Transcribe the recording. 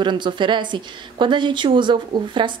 Nos oferecem, quando a gente usa o